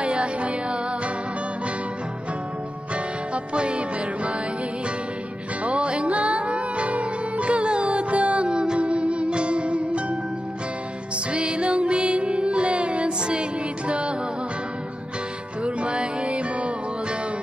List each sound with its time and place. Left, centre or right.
0.0 s music: right
3.5 s music: right
5.6 s music: right
8.5 s music: right
8.7 s music: right
11.3 s music: right
15.6 s music: right